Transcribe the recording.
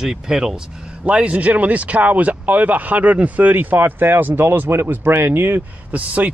pedals. Ladies and gentlemen, this car was over $135,000 when it was brand new. The